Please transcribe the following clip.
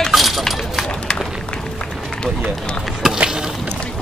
But yeah, no, her shoulder.